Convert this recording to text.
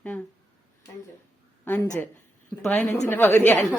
5. 5. 15-ന്റെ പകുതി 5.